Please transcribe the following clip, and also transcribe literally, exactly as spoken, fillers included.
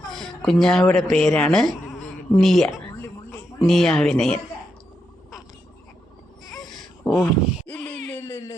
കുഞ്ഞാവയുടെ പേരാണ് നിയ, നിയ വിനയൻ. ഓ. ഇല്ല ഇല്ല ഇല്ല ഇല്ല.